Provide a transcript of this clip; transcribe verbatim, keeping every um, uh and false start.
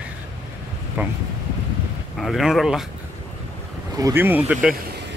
അപ്പം അതിനോടുള്ള കൊതി മൂത്തിട്ട്.